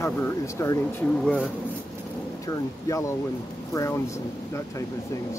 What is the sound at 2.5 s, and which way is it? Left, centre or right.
Speech, centre.